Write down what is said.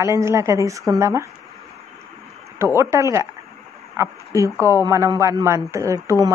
Challenge లాగా తీసుకుందామా? టోటల్గా ఇంకో మనం 1 మంత్ 2.